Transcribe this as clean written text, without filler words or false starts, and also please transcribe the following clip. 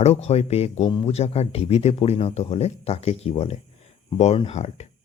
আরও ক্ষয় পেয়ে গম্বুজাকার ঢিবিতে পরিণত হলে তাকে কি বলে? বর্নহার্ট।